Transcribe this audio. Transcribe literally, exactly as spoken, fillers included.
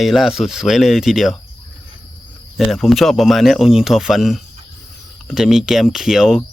ล่าสุดสวยเลยทีเดียว เนี่ยนะผมชอบประมาณนี้องค์หญิงทอฝัน มันจะมีแกมเขียว